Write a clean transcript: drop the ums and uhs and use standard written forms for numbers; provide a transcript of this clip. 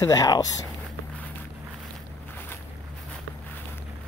To the house.